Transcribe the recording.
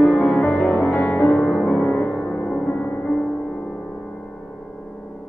(no speech)